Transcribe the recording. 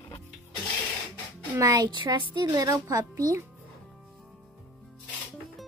My trusty little puppy.